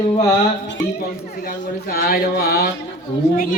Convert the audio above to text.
নমঃ। দীপং শ্রী গণেশায় নমঃ। ওম।